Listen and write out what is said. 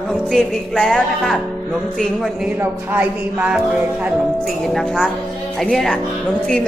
ขนมจีนอีกแล้วนะคะขนมจีนวันนี้เราขายดีมากเลยค่ะขนมจีนนะคะอันนี้นะขนมจีน